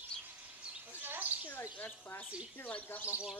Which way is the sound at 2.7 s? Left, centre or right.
Left.